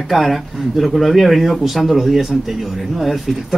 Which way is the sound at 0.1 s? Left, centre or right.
Centre.